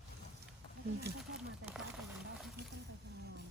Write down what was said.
นี่ค่ะ